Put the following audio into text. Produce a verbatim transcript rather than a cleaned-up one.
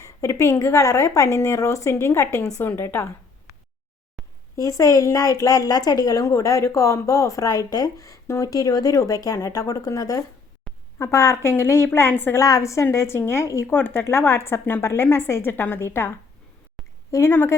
ഒരു pink colour പനിനീർ റോസിന്റെയും കട്ടിങ്സും ഉണ്ട് കേട്ടോ. ഈ സെയിലിനായിട്ടുള്ള എല്ലാ ചെടികളും കൂടെ ഒരു കോംബോ ഓഫറായിട്ട് നൂറ്റി ഇരുപത് രൂപയ്ക്കാണ് കേട്ടോ കൊടുക്കുന്നത്. അപ്പോൾ ആർക്കെങ്കിലും ഈ പ്ലാന്റ്സുകൾ ആവശ്യമുണ്ട് വെച്ചെങ്കിൽ ഈ കൊടുത്തിട്ടുള്ള വാട്സപ്പ് നമ്പറിൽ മെസ്സേജ് ഇട്ടാൽ മതി കേട്ടോ. ഇനി നമുക്ക്.